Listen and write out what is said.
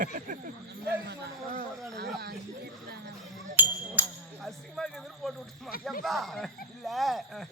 அசிங்கமா எதிர் போட்டு விட்டுமா? எப்பா இல்ல.